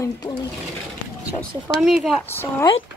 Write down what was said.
So if I move outside.